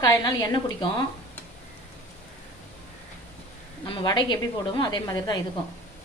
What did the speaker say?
காயினாலும் எண்ணெய் குடிக்கும். நம்ம வடைக்கு எப்படி போடுவோமோ அதே மாதிரி தான் இதுக்கும்.